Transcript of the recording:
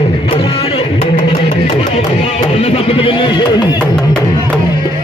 Na sa kuturin Shehu.